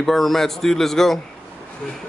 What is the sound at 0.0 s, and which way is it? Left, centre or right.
A man's voice, centre.